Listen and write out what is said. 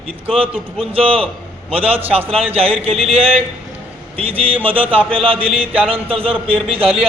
इतकं तुटपुंज मदत शासनाने जाहीर केलेली आहे. ती जी मदत आपल्याला दिली, त्यानंतर जर पेरणी झाली.